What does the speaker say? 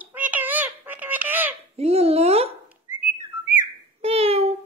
இல்லல்ல.